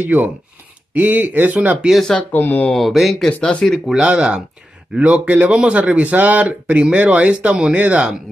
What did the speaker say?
Y es una pieza, como ven, que está circulada. Lo que le vamos a revisar primero a esta moneda.